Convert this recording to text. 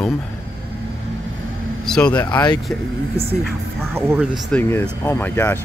So that you can see how far over this thing is. Oh my gosh.